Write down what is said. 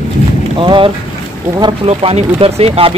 और ओवरफ्लो पानी उधर से आ भी।